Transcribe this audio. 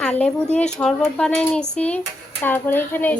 আর লেবু দিয়ে শরবত বানাই নিছি। তারপরে এখানে।